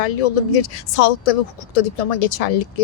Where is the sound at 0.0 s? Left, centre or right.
Left.